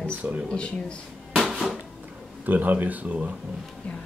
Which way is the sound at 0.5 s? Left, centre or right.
Centre.